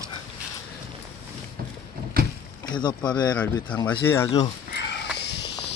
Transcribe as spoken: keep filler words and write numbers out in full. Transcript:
회덮밥에 갈비탕 맛이 아주.